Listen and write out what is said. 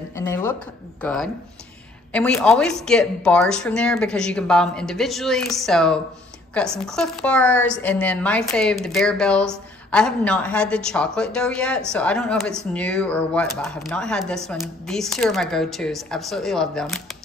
And they look good. And we always get bars from there because you can buy them individually. So I've got some Clif Bars and then my fave, the Barebells. I have not had the chocolate dough yet, so I don't know if it's new or what, but I have not had this one. These two are my go-tos. Absolutely love them.